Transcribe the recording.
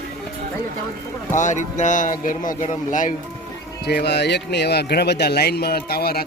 આ રીતના ગરમા ગરમ લાઈવ જેવા એક ને એવા ઘણા બધા લાઈનમાં તાવા.